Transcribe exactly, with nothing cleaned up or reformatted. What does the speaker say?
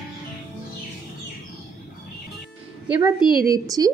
এবার দিয়ে দিচ্ছি।